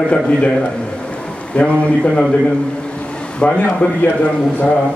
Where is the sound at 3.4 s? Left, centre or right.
Left.